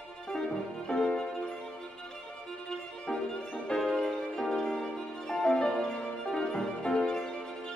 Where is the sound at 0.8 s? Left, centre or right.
Centre.